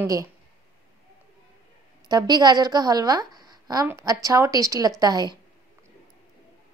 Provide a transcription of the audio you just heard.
तब भी गाजर का हलवा अच्छा और टेस्टी लगता है।